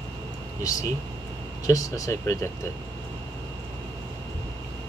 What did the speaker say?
You see? Just as I predicted.